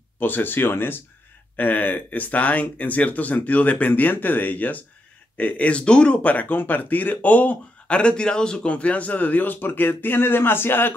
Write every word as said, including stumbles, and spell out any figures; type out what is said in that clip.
posesiones, eh, está en, en cierto sentido dependiente de ellas, eh, es duro para compartir o ha retirado su confianza de Dios porque tiene demasiada